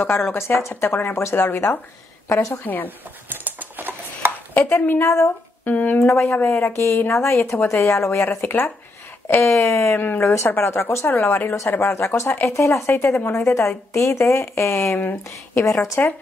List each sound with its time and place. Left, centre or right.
0.0 s speech: left
2.2 s a woman's voice: left
2.5 s speech: left
3.3 s typing: right
4.6 s speech: left
5.9 s a woman's voice: left
8.4 s speech: left
9.4 s a woman's voice: left
9.9 s speech: left
10.2 s a woman's voice: left
11.1 s speech: left
11.8 s a woman's voice: left
15.0 s speech: left